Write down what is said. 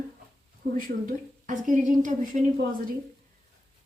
খুবই সুন্দর। আজকে রিডিংটা ভীষণই পজিটিভ।